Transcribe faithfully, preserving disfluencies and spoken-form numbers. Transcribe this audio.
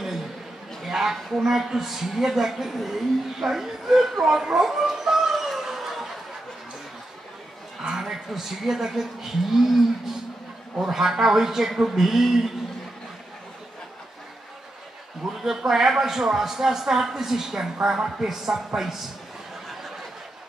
নেই। এক কোনা একটু ছিঁড়ে দেখে এই সাইজের রসগোল্লা, আর একটু ছিঁড়ে দেখে ক্ষীর, ওর হাঁটা হয়েছে একটু ভিড়। গুরুদেব কয়, হ্যাঁ বাসো, আস্তে আস্তে হাঁটতেছিস কেন? কয়, আমার পেশাব পাইছে।